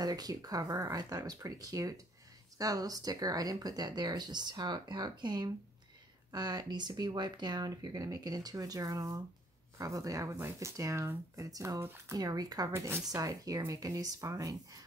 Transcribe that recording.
Another cute cover. I thought it was pretty cute. It's got a little sticker. I didn't put that there. It's just how it came. It needs to be wiped down if you're going to make it into a journal. Probably I would wipe it down, but it's an old, you know, recover the inside here, make a new spine.